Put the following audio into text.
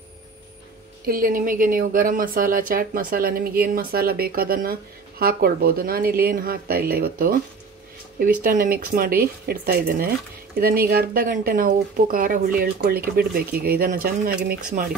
ಇಲ್ಲಿ ನಿಮಗೆ ನೀವು ಗರಂ ಮಸಾಲ, ಚಾಟ್ ಮಸಾಲ, ನಿಮಗೆ ಏನು ಮಸಾಲ ಬೇಕು ಅದನ್ನು ಹಾಕ್ಕೊಳ್ಬೋದು. ನಾನಿಲ್ಲಿ ಏನು ಹಾಕ್ತಾ ಇಲ್ಲ ಇವತ್ತು. ಇವಿಷ್ಟನ್ನೇ ಮಿಕ್ಸ್ ಮಾಡಿ ಇಡ್ತಾ ಇದ್ದೇನೆ. ಇದನ್ನೀಗ ಅರ್ಧ ಗಂಟೆ ನಾವು ಉಪ್ಪು ಖಾರ ಹುಳಿ ಎಳ್ಕೊಳ್ಳಿಕ್ಕೆ ಬಿಡಬೇಕೀಗ. ಇದನ್ನು ಚೆನ್ನಾಗಿ ಮಿಕ್ಸ್ ಮಾಡಿ.